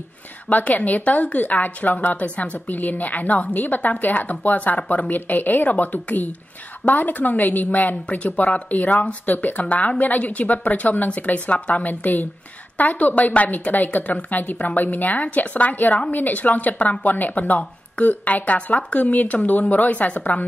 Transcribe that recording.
បើគណនាទៅគឺអាចឆ្លងដល់ទៅ32លាននាក់ឯណោះនេះបើតាមគេហទំព័រសារព័ត៌មាន AA របស់ទូគី។ បើនៅក្នុងន័យនេះមែនប្រជាពលរដ្ឋអ៊ីរ៉ង់ស្ទើរពាក់កណ្ដាលមានអាយុជីវិតប្រឈមនឹងសេចក្តីស្លាប់តើមែនទេ?តែទោះបីបែបនេះក្តីគិតត្រឹមថ្ងៃទី8មីនាជាក់ស្ដែងអ៊ីរ៉ង់មានអ្នកឆ្លងជិត5000នាក់ប៉ុណ្ណោះគឺឯការស្លាប់គឺមានចំនួន145។